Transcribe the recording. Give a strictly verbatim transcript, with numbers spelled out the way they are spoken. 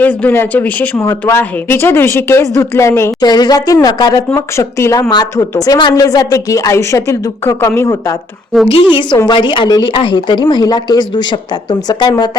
केस धुण्याचे विशेष महत्त्व आहे. होळीच्या दिवशी केस धुतल्याने शरीरातील नकारात्मक शक्तीला मात होतो. असे मानले जाते की आयुष्यातील दुःख कमी होतात. भोगी ही सोमवारी आलेली आहे, तरी महिला केस धुवू शकतात. तुमचं काय मत?